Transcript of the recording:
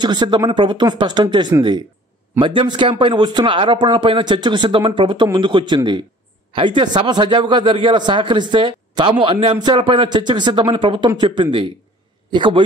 చర్చకు సిద్ధమని ప్రభుత్వం స్పష్టం చేసింది. మద్యం స్కామ్ పైన వస్తున్న ఆరోపణలపైన చర్చకు సిద్ధమని ప్రభుత్వం ముందుకొచ్చింది. అయితే సభ సజావుగా జరిగేలా సహకరిస్తే తాము అన్ని అంశాలపైన చర్చకు సిద్ధమని ప్రభుత్వం చెప్పింది. ఇక.